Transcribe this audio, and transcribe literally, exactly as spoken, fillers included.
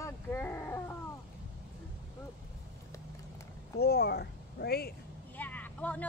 Good girl. Four, right? Yeah. Well, no.